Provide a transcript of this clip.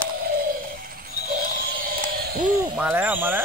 อู้มาแล้วมาแล้ว